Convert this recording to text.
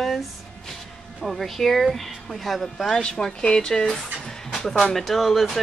Over here we have a bunch more cages with armadillo lizards.